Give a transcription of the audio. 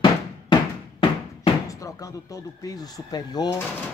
Estamos trocando todo o piso superior.